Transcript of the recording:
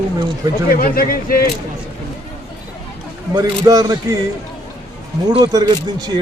మేము పెంచడం జరిగింది. మరి ఉదాహరణకి 3వ తరగతి నుంచి